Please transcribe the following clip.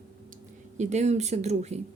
І дивимося другий.